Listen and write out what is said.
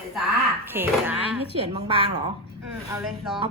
จ้า โอเคจ้า ให้เฉือนบางๆเหรอ เอาเลยลอง